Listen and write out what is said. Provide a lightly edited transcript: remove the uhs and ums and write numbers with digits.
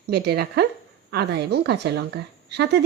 বেটে রাখা আদা এবং কাঁচা লঙ্কা। সাথে।